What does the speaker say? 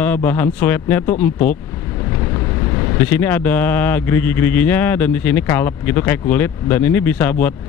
Bahan suede-nya tuh empuk. Di sini ada gerigi-geriginya dan di sini kalep gitu kayak kulit, dan ini bisa buat